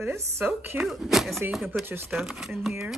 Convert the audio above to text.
But it's so cute. And so you can put your stuff in here.